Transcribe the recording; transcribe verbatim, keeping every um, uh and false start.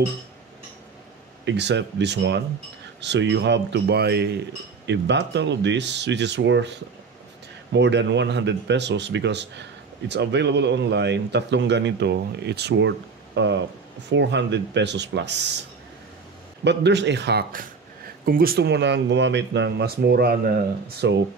Except this one. So you have to buy a bottle of this, which is worth more than one hundred pesos because it's available online. Tatlong ganito, it's worth uh, four hundred pesos plus. But there's a hack. Kung gusto mo nang gumamit ng mas mura na soap,